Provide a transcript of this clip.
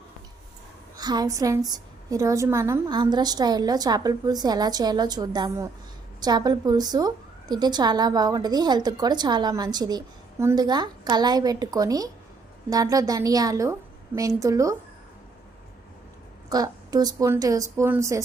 Hi friends, ఈరోజు మనం ఆంధ్ర స్టైల్లో చేపల పులుసు ఎలా చేయాలో చూద్దాము. చేపల పులుసు తింటే చాలా బాగుంటుంది, హెల్త్కి కూడా చాలా మంచిది. ముందుగా కళాయి పెట్టుకొని దాంట్లో ధనియాలు, మెంతులు ఒక 2 స్పూన్స్.